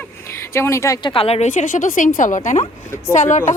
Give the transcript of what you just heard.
যেমন এটা একটা কালার রয়েছে, এটার সাথে সেম সালোয়ার, তাই না? সালোয়ারটা।